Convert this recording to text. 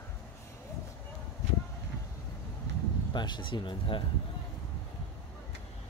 半实心轮胎。